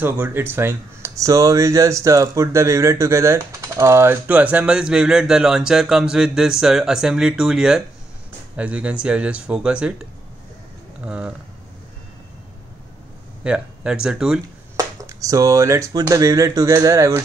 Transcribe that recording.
So good, it's fine. So we'll just put the Beyblade together. To assemble this Beyblade, the launcher comes with this assembly tool here. As you can see, I'll just focus it. Yeah, that's the tool. So let's put the Beyblade together. I would